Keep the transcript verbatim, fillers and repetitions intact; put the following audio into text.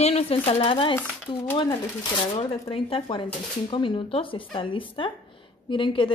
Bien, nuestra ensalada estuvo en el refrigerador de treinta a cuarenta y cinco minutos y está lista. Miren qué